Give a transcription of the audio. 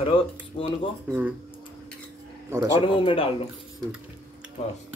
करो स्पून को और मुंह में डाल लो।